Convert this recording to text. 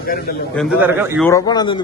എന്ത് തിരക്കാണ്! യൂറോപ്പാണ്.